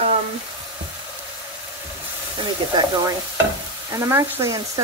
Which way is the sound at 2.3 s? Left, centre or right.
Centre.